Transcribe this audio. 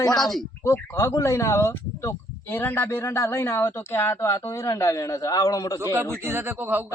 લઈને આવે, કોક હગું લઈને આવે તો એરંડા બેરંડા લઈને આવે તો કે આ તો એરંડા વેણે છે, આવડો મોટો છોકરા બુદ્ધિ સાથે કોક હગું.